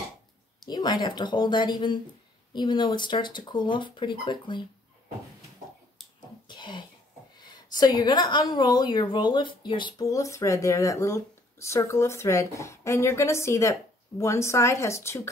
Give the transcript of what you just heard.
You might have to hold that even though it starts to cool off pretty quickly. Okay. So you're going to unroll your spool of thread there, that little circle of thread, and you're going to see that one side has two